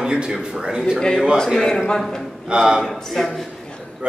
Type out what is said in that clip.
YouTube for any term you want. 2 million a month on YouTube, yeah, seven, yeah.